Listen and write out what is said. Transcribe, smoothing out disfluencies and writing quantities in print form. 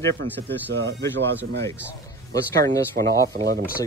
Difference that this visualizer makes. Let's turn this one off and let them see